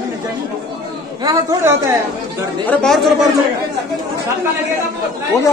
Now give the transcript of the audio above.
ऐसा थोड़े होता है। अरे बाहर चलो, बाहर चलो। हो गया।